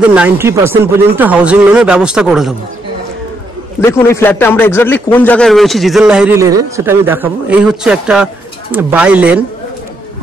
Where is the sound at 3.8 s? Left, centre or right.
Centre.